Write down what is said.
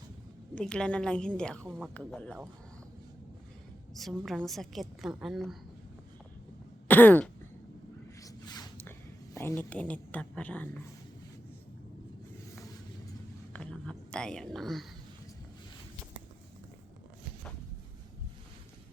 Bigla na lang hindi ako makagalaw. Sobrang sakit ng ano. Painit-init ta para ano. Kalanghap tayo ng.